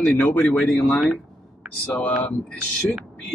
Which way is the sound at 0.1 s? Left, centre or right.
Left.